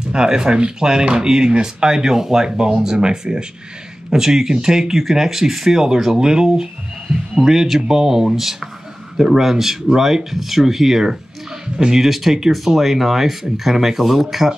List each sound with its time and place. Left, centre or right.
0.1 s speech: centre